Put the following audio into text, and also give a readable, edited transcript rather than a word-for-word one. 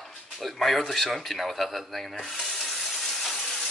Look, my yard looks so empty now without that thing in there.